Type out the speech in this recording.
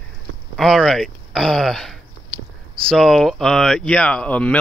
All right. Yeah,